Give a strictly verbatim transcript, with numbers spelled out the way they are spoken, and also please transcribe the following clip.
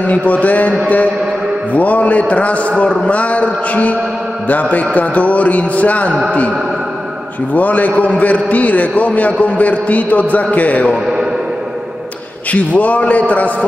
Onnipotente vuole trasformarci da peccatori in santi, ci vuole convertire come ha convertito Zaccheo, ci vuole trasformare.